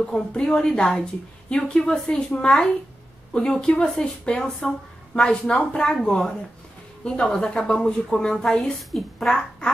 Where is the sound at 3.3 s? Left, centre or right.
Centre.